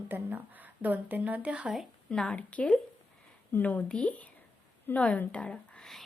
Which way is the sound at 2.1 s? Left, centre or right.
Centre.